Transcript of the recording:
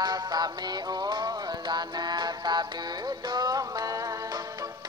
သးမ့ၢ်အိၣ်ယၤနသးဘျုးဒိၣ်မး။